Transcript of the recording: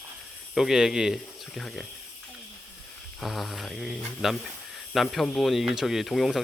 여기 애기 저기 하게. 아, 이 남편분 이게 저기 동영상.